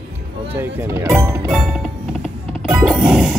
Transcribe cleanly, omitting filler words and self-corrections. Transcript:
We'll take any of them, but.